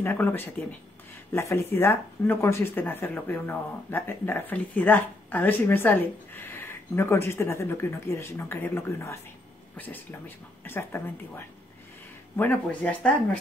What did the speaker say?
Con lo que se tiene. La felicidad no consiste en hacer lo que uno... La felicidad, a ver si me sale, no consiste en hacer lo que uno quiere, sino en querer lo que uno hace. Pues es lo mismo, exactamente igual. Bueno, pues ya está.